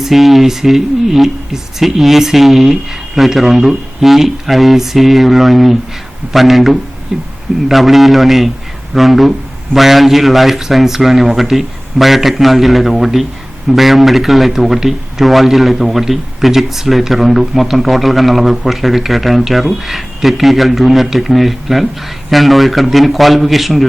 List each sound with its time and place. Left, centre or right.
0.0 s a man's voice: centre
7.1 s speech: centre
7.7 s a man's voice: centre